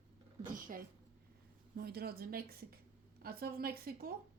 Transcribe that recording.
Dzisiaj, moi drodzy, Meksyk. A co w Meksyku?